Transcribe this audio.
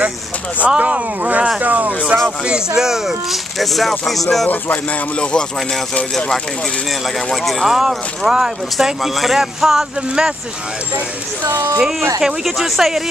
All right. Stone, Southeast love. That's Southeast love. Right now. I'm a little hoarse right now, so that's why I can't get it in like I want to get it in. All right, but thank you for that positive message. Peace. Can we get you to say it?